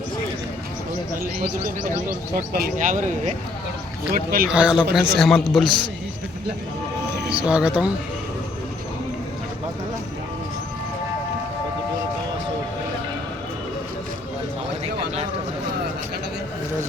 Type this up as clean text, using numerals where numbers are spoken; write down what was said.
Hi hello friends, Hemanth bulls స్వాగతం. ఈరోజు.